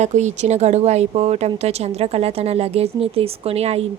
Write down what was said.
ఇచ్చిన గడువు అయిపోవటంతో చంద్రకళ తన లగేజ్ని తీసుకొని ఆ ఇంటి.